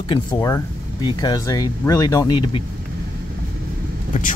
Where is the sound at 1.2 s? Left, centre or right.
Centre.